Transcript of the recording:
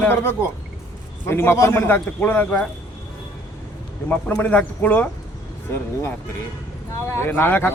ಬರ್ಬೇಕು. ನಿಮ್ಮ ಅಪ್ಪನ ಮನಿಂದ ಹಾಕ್ತಿ ಕೂಳು ನಾಗ, ನಿಮ್ಮ ಅಪ್ಪನ ಮನಿಂದ ಹಾಕ್ತಿ ಕೂಳು. ಸರ್, ನೀವು ಹಾಕ್ತೀರಿ. ಏ, ನಾವ್ಯಾಕೆ?